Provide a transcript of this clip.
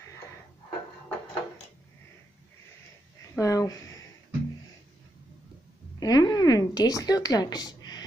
Well, this looks like.